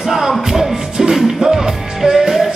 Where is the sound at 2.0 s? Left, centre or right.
Centre.